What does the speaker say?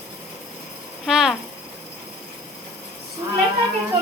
हा.